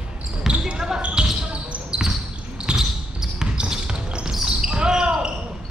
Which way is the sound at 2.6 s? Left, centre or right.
Centre.